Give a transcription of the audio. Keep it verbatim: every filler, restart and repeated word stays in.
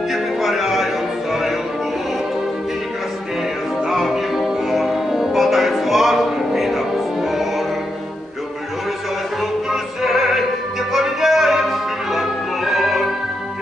Где притворяются и лгут, и не краснея с давних пор, болтают с важным видом спор. Люблю веселый круг друзей, где пламенеет в жилах кровь.